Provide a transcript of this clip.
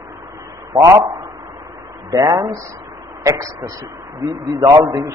Pop, dance, ecstasy, these all things.